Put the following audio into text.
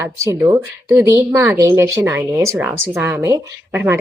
ဖြစ်လို့သူဒီမကိန်းပဲဖြစ်နိုင်တယ်ဆိုတာကိုစဉ်းစားရမယ်ပထမ။